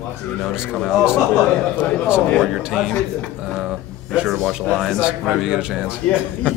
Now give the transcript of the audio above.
You know, just come out and support your team. Be sure to watch the Lions whenever you get a chance.